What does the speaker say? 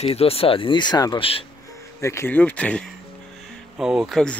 I dosadi, nisam baš neki ljubitelj ovo, kako.